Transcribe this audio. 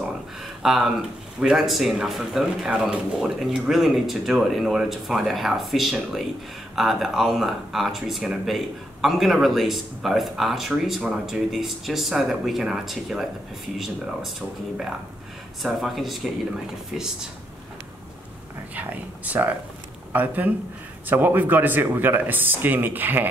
On. We don't see enough of them out on the ward, and you really need to do it in order to find out how efficiently the ulnar artery is going to be. I'm going to release both arteries when I do this, just so that we can articulate the perfusion that I was talking about. So if I can just get you to make a fist. Okay, so open. So what we've got is that we've got an ischemic hand.